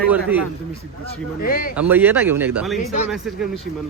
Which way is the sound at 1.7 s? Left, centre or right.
Centre.